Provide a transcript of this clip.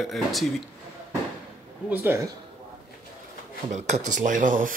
And TV. What was that? I better cut this light off.